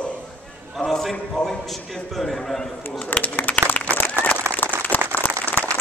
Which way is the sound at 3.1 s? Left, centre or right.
Left.